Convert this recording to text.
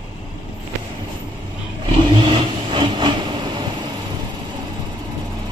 (no speech)